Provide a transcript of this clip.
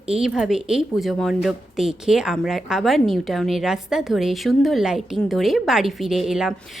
এইভাবে এই পুজো মণ্ডপ দেখে আমরা আবার নিউ টাউনের রাস্তা ধরে সুন্দর লাইটিং ধরে বাড়ি ফিরে এলাম।